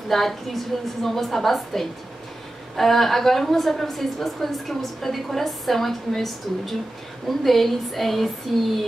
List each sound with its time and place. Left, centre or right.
0.1 s a woman's voice: centre